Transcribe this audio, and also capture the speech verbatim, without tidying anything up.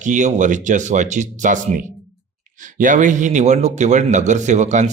वर्चस्वाची चाचणी. यावेळी ही निवडणूक केवळ नगरसेवकां.